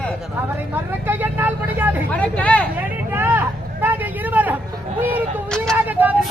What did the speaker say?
அவரை மறக்க என்னால் முடியாது. மறக்க? ஏனென்றா நாங்க இருவரும் உயிருக்கு உயிராக.